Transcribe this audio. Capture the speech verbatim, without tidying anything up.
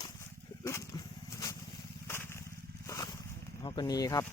มะฮอกกานีครับ